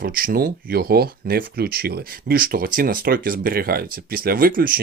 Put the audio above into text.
Вручну його не включили. Більш того, ці настройки зберігаються. Після виключення.